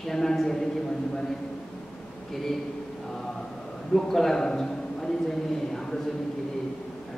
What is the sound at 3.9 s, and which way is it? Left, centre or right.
Speech, centre.